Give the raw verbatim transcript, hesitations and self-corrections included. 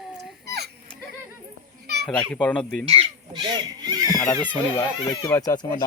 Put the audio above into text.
রাখি পরানোর দিন আর আজকে শনিবার। তো দেখতে পাচ্ছ আজকে আমার।